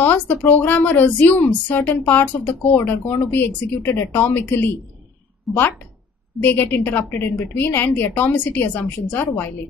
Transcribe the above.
The programmer assumes certain parts of the code are going to be executed atomically, but they get interrupted in between and the atomicity assumptions are violated.